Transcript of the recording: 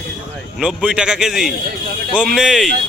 90 টাকা কেজি, কম নেই।